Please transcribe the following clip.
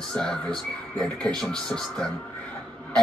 Service, the education system.